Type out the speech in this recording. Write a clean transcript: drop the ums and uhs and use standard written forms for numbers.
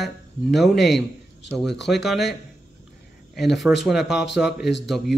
No name. So we'll click on it, and the first one that pops up is